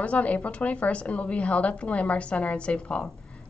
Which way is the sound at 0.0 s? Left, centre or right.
Left.